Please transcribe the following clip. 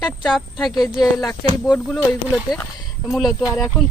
চাপ থাকে যে লাক্সারি বোটগুলো ওইগুলোতে মূলত। আর এখন।